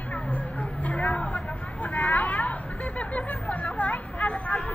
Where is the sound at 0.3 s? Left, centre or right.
Left.